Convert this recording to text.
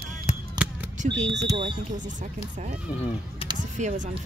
2 games ago, I think it was the second set. Sophia was on.